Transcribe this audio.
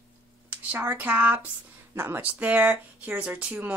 Shower caps, not much there. Here's our two more.